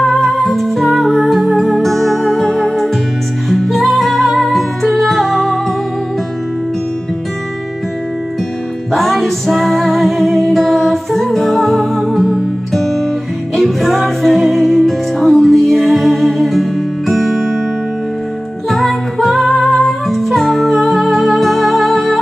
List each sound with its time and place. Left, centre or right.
0.0 s music: centre
8.9 s music: centre
18.7 s music: centre